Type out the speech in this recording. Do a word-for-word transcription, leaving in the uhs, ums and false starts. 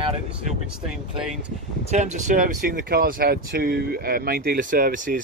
This has all been steam cleaned. In terms of servicing, the car's had two uh, main dealer services.